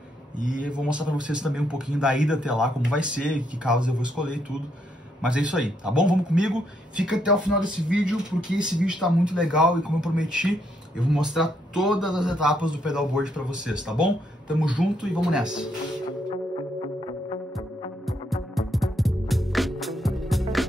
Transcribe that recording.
E eu vou mostrar pra vocês também um pouquinho da ida até lá, como vai ser, que carros eu vou escolher e tudo. Mas é isso aí, tá bom? Vamos comigo, fica até o final desse vídeo, porque esse vídeo tá muito legal e, como eu prometi, eu vou mostrar todas as etapas do pedalboard pra vocês, tá bom? Tamo junto e vamos nessa!